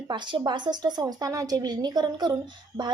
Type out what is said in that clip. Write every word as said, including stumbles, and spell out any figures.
पाचशे बासष्ट संस्थानांचे विलीनीकरण करून.